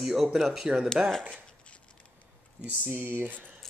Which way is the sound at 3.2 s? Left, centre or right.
Right.